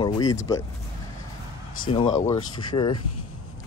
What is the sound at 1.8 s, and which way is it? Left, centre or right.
Speech, centre.